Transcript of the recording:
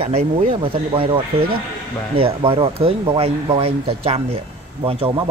ករណីមួយបើសិនជាបងឯងរកអត់ឃើញ នេះបងរកអត់ឃើញបងឯងតែចាំនេះបងចូលមក។